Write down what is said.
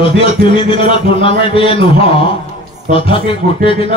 ଯଦିଓ 3 ଦିନର ଟୁର୍ଣ୍ଣାମେଣ୍ଟ ଇଏ ନୁହଁ, ତଥାପି ଗୋଟିଏ ଦିନ।